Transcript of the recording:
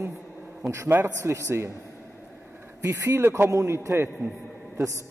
Und schmerzlich sehen, wie viele Kommunitäten des